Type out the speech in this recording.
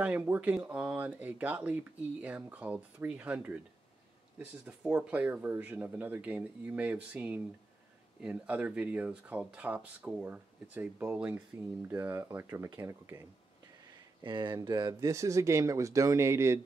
I am working on a Gottlieb EM called 300. This is the four-player version of another game that you may have seen in other videos called Top Score. It's a bowling-themed electromechanical game. And this is a game that was donated